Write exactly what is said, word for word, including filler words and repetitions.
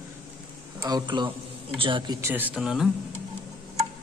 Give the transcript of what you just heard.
అవుట్లో Jack ఇచ్చేస్తున్నాను.